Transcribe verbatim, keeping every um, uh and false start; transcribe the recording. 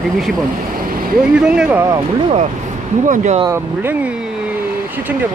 백이십 원. 이 동네가 원래가 누가 이제 물냉이 시청자.